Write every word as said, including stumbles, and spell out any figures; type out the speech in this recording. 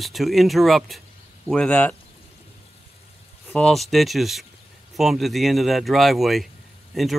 To interrupt where that false ditch is formed at the end of that driveway. Inter